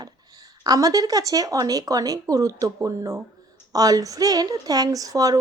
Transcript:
আমাদের কাছে অনেক অনেক গুরুত্বপূর্ণ। All friend, thanks for.